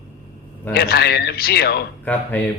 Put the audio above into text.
เฮ็ดให้เอฟซีเอา ครับ ให้